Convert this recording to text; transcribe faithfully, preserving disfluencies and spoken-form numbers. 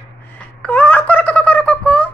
Cocorocococococó.